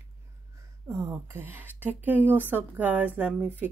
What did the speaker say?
Okay, take care yourself, guys. Let me fix.